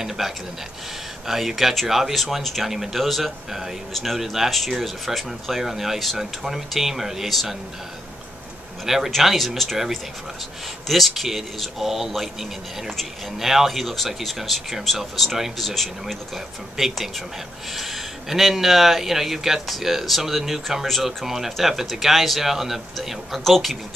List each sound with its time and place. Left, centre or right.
0.2 s speech: centre
7.2 s speech: centre
8.8 s speech: centre
10.9 s speech: centre
16.7 s speech: centre